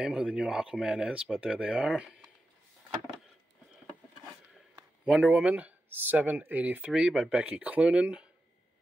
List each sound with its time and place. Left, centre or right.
0.0 s speech: centre
5.0 s speech: right
6.9 s speech: centre
7.2 s speech: right